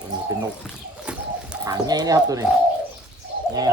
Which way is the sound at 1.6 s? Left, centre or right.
Centre.